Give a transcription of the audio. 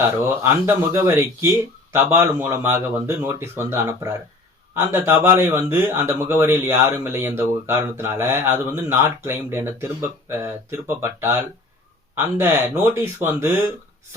அந்த முகவரிக்கு தபால் மூலமாக வந்து நோட்டீஸ் வந்து அனுப்புறாரு. அந்த தபாலை வந்து அந்த முகவரியில் யாரும் இல்லை என்ற ஒரு காரணத்தினால அது வந்து not claimed என திருப்பப்பட்டால் அந்த நோட்டீஸ் வந்து.